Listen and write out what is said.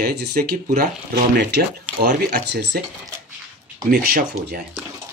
जिससे कि पूरा रॉ मटेरियल और भी अच्छे से मिक्सअप हो जाए।